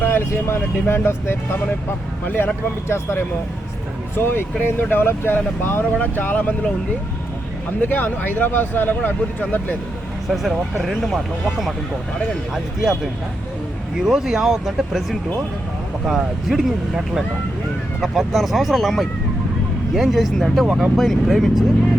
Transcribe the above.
రాయలసీమ అనే డిమాండ్ వస్తే తమని మళ్ళీ వెనక్కి పంపించేస్తారేమో, సో ఇక్కడ ఎందుకు డెవలప్ చేయాలనే భావన కూడా చాలా మందిలో ఉంది. అందుకే హైదరాబాద్ స్థాయిలో కూడా అభివృద్ధి చెందట్లేదు. సరే సరే, ఒక్క రెండు మాటలు, ఒక్క మాట ఇంకొకటి అడగండి. అది తీయర్థం. ఇంకా ఈరోజు ఏమవుతుందంటే ప్రజెంట్ ఒక జీడి మెట్టలేక ఒక 14 సంవత్సరాల అమ్మాయి ఏం చేసిందంటే ఒక అబ్బాయిని ప్రేమించి.